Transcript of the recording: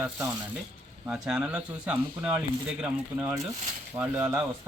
చేస్తూ ఉండండి. మా ఛానల్లో చూసి అమ్ముకునే వాళ్ళు, ఇంటి దగ్గర అమ్ముకునే వాళ్ళు అలా వస్తూ.